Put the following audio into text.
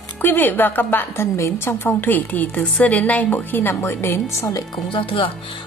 Quý vị và các bạn thân mến, trong phong thủy thì từ xưa đến nay mỗi khi năm mới đến sau lễ cúng giao thừa,